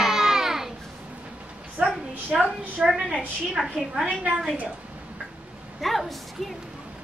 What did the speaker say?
Suddenly, Sheldon, Sherman, and Sheena came running down the hill. That was scary.